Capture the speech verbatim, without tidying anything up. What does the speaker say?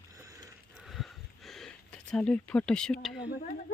तर चालू आहे फोटोशूट.